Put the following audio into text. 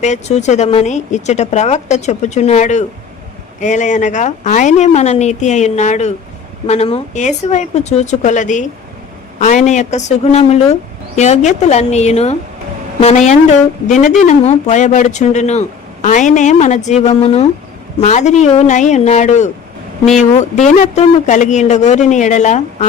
చూచెదమని ఇచ్చట ప్రవక్త చెప్పుచున్నాడు. ఏలయనగా ఆయనే మన నీతి అయి ఉన్నాడు. మనము యేసువైపు చూచుకొలది ఆయన యొక్క సుగుణములు యోగ్యతలన్నీయును మన యందు దినదినము పోయబడుచుండును. ఆయనే మన జీవమును మాదిరియునై ఉన్నాడు. నీవు దీనత్వము కలిగి ఉండగోరిన ఎడల.